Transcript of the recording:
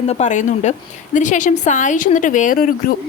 എന്ന് പറയുന്നുണ്ട്. ഇതിനുശേഷം സായി ചെന്നിട്ട് വേറൊരു